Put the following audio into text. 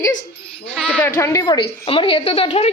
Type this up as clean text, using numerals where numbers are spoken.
કે તને ઠંડી પડી? અમારે હેતુ તો ઠરી.